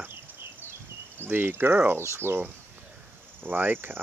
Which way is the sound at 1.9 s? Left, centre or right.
Right.